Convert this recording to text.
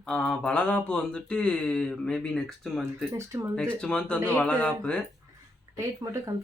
வளகாப்பு வந்துட்டு maybe next month. Next month. Next month வந்து வளகாப்பு. டேட் மட்டும்.